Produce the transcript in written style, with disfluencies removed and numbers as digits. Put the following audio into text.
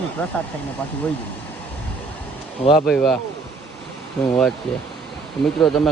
પ્રસાદ ખાઈને પાછું વહી જઈએ. વાહ ભાઈ વાહ, શું વાત છે મિત્રો તમે.